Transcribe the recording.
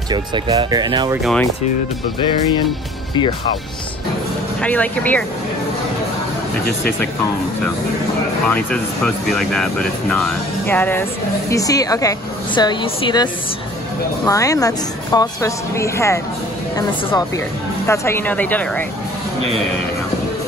Jokes like that. And now we're going to the Bavarian Bierhaus. How do you like your beer? It just tastes like foam, so. Bonnie says it's supposed to be like that, but it's not. Yeah, it is. You see, okay, so you see this line? That's all supposed to be head, and this is all beer. That's how you know they did it right. Yeah.